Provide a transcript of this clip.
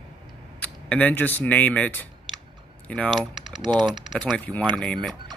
And then just name it, you know, well, that's only if you want to name it.